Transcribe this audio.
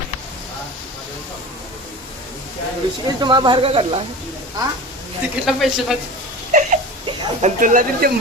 ऋषिकेश, तुम्हाला बाहेर का काढला? हा, तिकीटला पैसे नाही. आणि तुला तरी.